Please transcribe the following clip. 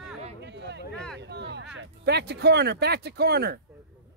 Back to corner, back to corner.